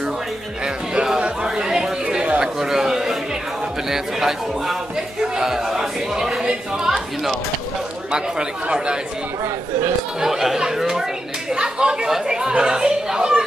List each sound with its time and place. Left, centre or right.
1.2 s chatter: right
3.9 s speech: centre
8.1 s speech: right
10.2 s speech: centre